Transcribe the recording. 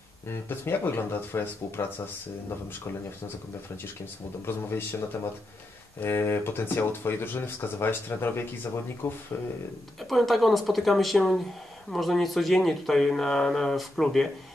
Powiedz mi, jak wygląda Twoja współpraca z nowym szkoleniowcem Zagłębia Franciszkiem Smudą? Rozmawialiście na temat potencjału Twojej drużyny? Wskazywałeś trenerowi jakichś zawodników? Ja powiem tak, spotykamy się może nie codziennie tutaj w klubie.